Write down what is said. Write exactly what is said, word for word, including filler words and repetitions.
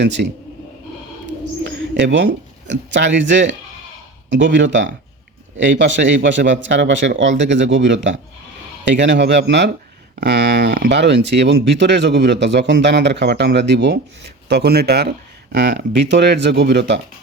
ইঞ্চি এবং চারির যে গভীরতা, এই পাশে এই পাশে বা চারপাশের অল থেকে যে গভীরতা, এইখানে হবে আপনার বারো ইঞ্চি। এবং ভিতরের যে গভীরতা, যখন দানাদার খাবারটা আমরা দিব তখন এটার ভিতরের যে গভীরতা।